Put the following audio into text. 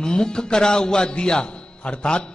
मुख करा हुआ दिया, अर्थात।